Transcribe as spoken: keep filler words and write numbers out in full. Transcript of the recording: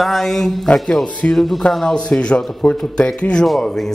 Hein? Aqui é o Ciro do canal C J Porto Tech Jovem.